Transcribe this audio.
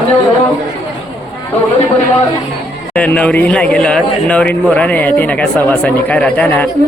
नवरीला गेलं, नवरीन मोरा नाही तिनं काय सवासनी काय राहत्या ना.